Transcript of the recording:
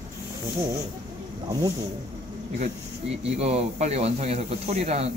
그리고 나무도. 이거 빨리 완성해서 그 톨이랑.